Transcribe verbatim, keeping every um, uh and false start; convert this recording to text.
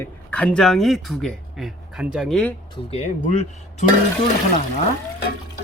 간장이 두 개, 예, 간장이 두 개, 물 둘둘 하나 하나.